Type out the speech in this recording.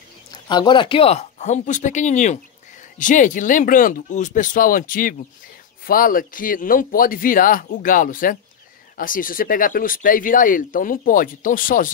Agora aqui, ó, vamos pros pequenininhos. Gente, lembrando, os pessoal antigo fala que não pode virar o galo, certo? Assim, se você pegar pelos pés e virar ele, então não pode. Então sozinho.